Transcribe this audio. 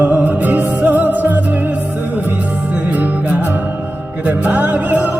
어디서 찾을 수 있을까? 그대 막은.